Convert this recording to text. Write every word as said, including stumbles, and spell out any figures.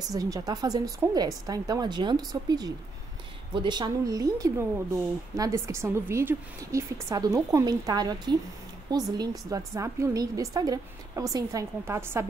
A gente já tá fazendo os congressos, tá? Então, adianta o seu pedido. Vou deixar no link do, do, na descrição do vídeo e fixado no comentário aqui os links do WhatsApp e o link do Instagram, pra você entrar em contato e saber.